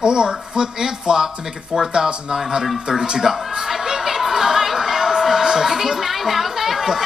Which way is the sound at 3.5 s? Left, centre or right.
Centre.